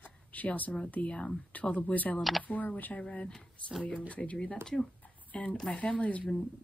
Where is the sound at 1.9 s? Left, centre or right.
Left.